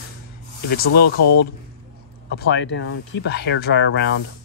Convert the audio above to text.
If it's a little cold, apply it down, keep a hairdryer around.